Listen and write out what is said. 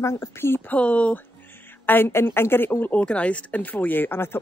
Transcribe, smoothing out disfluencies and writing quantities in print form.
Amount of people and get it all organised and for you. And I thought,